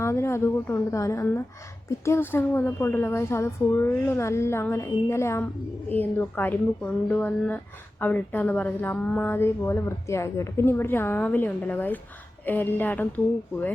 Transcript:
സാധനം അതുകൂട്ടുണ്ട് താനും. അന്ന് പിറ്റേ ദിവസം ഞങ്ങൾ വന്നപ്പോൾ ഉണ്ടല്ലോ ഗൈസ്, അത് ഫുള്ള് നല്ല അങ്ങനെ ഇന്നലെ ആ എന്തുവാ കരിമ്പ് കൊണ്ടുവന്ന് അവിടെ ഇട്ടാന്ന് പറയത്തില്ല, അമ്മാതിരി പോലെ വൃത്തിയാക്കി കേട്ടോ. പിന്നെ ഇവിടെ രാവിലെ ഉണ്ടല്ലോ ഗൈസ് എല്ലായിടം തൂക്കുവേ.